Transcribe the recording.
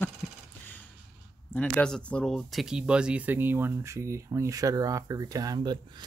And it does its little ticky buzzy thingy when you shut her off every time. But